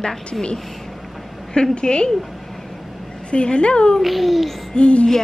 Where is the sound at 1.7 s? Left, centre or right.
Left.